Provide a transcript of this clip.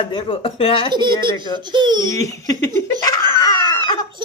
देखो ये देखो।